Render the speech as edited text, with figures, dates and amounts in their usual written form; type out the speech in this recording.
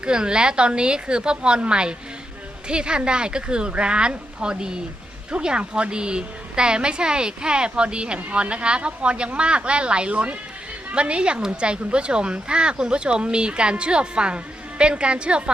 ขึ้นและตอนนี้คือพระพรใหม่ ที่ท่านได้ก็คือร้านพอดี ทุกอย่างพอดี แต่ไม่ใช่แค่พอดีแห่งพรนะคะ พระพรยังมากและไหลล้น วันนี้อยากหนุนใจคุณผู้ชม ถ้าคุณผู้ชมมีการเชื่อฟัง เป็นการเชื่อฟัง